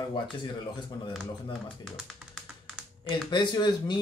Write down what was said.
Smartwatches y relojes, bueno, de relojes nada más que yo. El precio es